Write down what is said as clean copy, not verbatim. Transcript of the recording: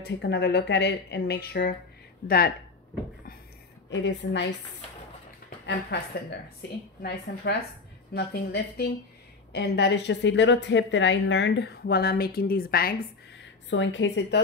Take another look at it and make sure that it is nice and pressed in there. See, nice and pressed, nothing lifting. And that is just a little tip that I learned while I'm making these bags. So in case it does